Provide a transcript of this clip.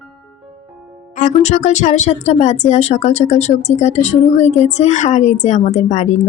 এখন সকাল 7:30 বাজে আর সকাল সকাল সবজি কাটা শুরু হয়ে গেছে। আর এই যে আমাদের বাড়ির